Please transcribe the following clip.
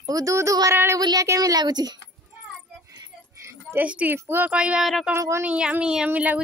ଉଦୁ ଉଦୁ ବରାଳେ ବୁଲିବା କେମିତି ଲାଗୁଛି? ଟେଷ୍ଟି। ପୁଅ କହିବା ରକମ କହୁନି, ୟାମି ୟାମି ଲାଗୁଛି।